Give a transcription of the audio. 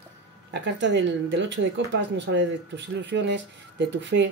La carta del 8 de copas nos habla de tus ilusiones, de tu fe.